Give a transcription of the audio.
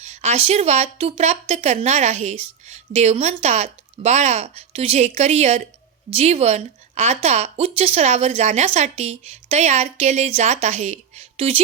आशीर्वाद तू प्राप्त करणार आहेस. देव म्हणतात, बाळा, तुझे करिअर, जीवन आता उच्च स्तरावर जाण्यासाठी तयार केले जात आहे. तुझी.